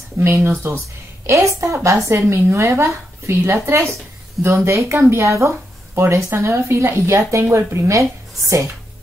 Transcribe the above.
Menos 2. Esta va a ser mi nueva fila 3, donde he cambiado por esta nueva fila y ya tengo el primer 0.